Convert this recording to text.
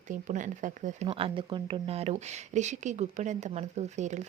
గుర్తింపును అండ్ సక్సెస్ను అందుకుంటున్నారు. రిషికి గుప్పెడంత మనసు సీరియల్.